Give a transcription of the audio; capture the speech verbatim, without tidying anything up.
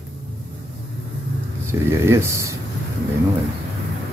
Seria esse? Também não é.